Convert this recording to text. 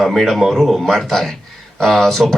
Madam ಅವರು ಮಾಡ್ತಾರೆ. So.